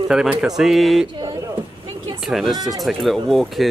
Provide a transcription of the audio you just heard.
Terima kasih. Okay, let's just take a little walk